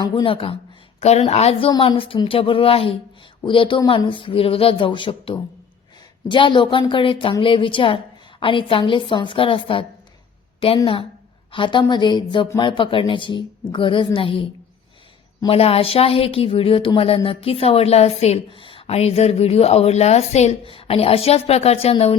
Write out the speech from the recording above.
सांगू नका, कारण आज जो माणूस तुमच्याबरोबर आहे उद्या तो माणूस विरोधात जाऊ शकतो. ज्या लोकांकडे चांगले विचार आणि चांगले संस्कार असतात त्यांना हातामध्ये जपमाळ पकडण्याची गरज नाही. मला आशा आहे की व्हिडिओ तुम्हाला नक्कीच आवडला असेल आणि जर व्हिडिओ आवडला असेल आणि अशाच प्रकारच्या नवनवीन.